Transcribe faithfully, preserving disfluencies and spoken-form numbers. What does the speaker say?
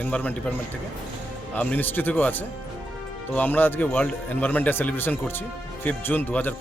Environment department থেকে, ministry থেকেও আছে। তো আমরা আজকে world environment day celebration করছি ফিফথ জুন দু হাজার।